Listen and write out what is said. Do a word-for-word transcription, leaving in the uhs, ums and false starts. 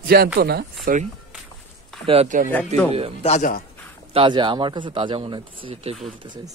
জ্যান্ত না, সরি, এটা একটা একদম তাজা। তাজা, আমার কাছে তাজা মনে হচ্ছে, সেটাই বলতে চাইছি।